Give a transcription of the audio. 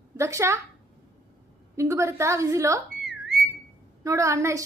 ದಕ್ಷ, ನಿಂಗೂ ಬರುತ್ತಾ ವಿಸಿಲು? ನೋಡು ಅಣ್ಣ ಎಷ್ಟು.